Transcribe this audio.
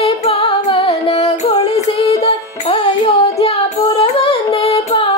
ಪಾವನಗೊಳಿಸಿದ, ಅಯೋಧ್ಯಾಪುರವನ್ನೇ.